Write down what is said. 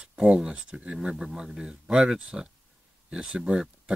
Полностью, и мы бы могли избавиться, если бы.